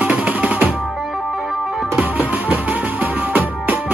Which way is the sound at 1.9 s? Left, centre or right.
Right.